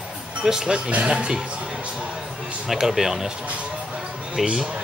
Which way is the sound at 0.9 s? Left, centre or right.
Right.